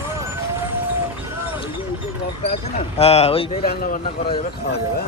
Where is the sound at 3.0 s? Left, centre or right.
Centre.